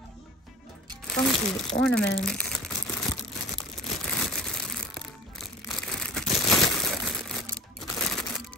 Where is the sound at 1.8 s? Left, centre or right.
Centre.